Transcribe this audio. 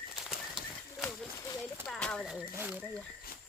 ไม่รู้ว่ามันเปื่อยหรือเปล่าแต่เออได้เยอะได้เยอะ